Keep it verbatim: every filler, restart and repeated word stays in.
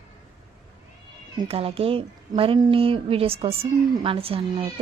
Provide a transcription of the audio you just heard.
ఇంకా అలాగే మరిన్ని వీడియోస్ కోసం మన ఛానల్ అయితే.